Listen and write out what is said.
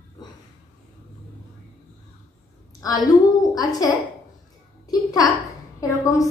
আলু আছে ঠিকঠাক, এরকম।